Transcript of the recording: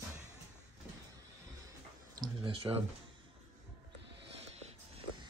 Nice job.